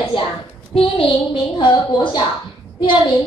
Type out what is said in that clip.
奖，第一名明和国小，第二名。